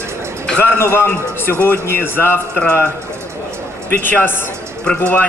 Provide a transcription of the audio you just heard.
Гарно вам сьогодні, завтра, під час перебування.